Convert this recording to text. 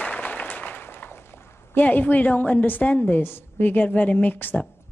Yeah, if we don't understand this, we get very mixed up.